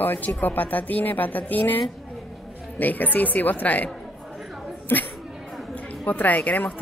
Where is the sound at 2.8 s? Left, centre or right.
Left.